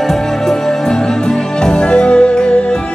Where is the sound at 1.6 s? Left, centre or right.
Left.